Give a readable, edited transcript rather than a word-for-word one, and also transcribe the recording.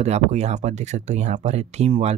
आपको यहाँ पर देख सकते हो, यहाँ पर है थीम वॉल।